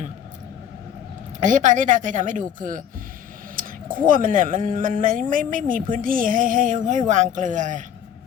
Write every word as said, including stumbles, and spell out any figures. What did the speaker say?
อันที่ปานิดาเคยทำให้ดูคือ ขั้วมันเนี่ยมันมันไม่ไม่ไม่มีพื้นที่ให้ให้ให้วางเกลือไง